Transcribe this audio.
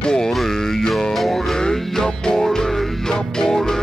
Por ella, por ella, por ella, por.